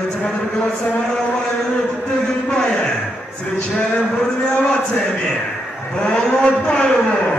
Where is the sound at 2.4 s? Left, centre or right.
Centre.